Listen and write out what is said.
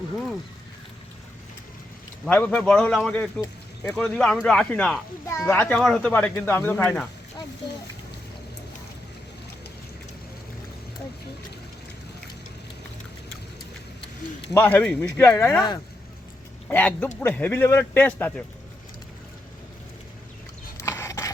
ভাই ফের বড় হলে আমাকে একটু এ করে দিও, আমি তো আসি না, গাছ আমার হতে পারে কিন্তু আমি তো খাই না। বা হেভি মিষ্টি আছে, তাই না? একদম পুরো হেভি লেভেলের টেস্ট আছে।